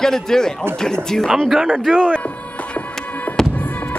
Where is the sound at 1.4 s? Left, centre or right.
Centre.